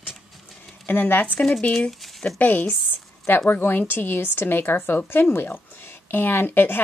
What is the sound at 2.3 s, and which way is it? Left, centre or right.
Speech, left.